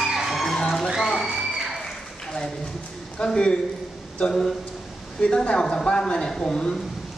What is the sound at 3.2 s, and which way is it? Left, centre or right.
A man's voice, centre.